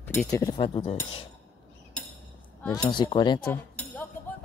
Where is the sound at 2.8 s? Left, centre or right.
Centre.